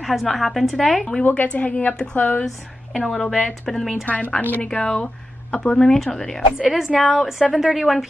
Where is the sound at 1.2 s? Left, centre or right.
Left.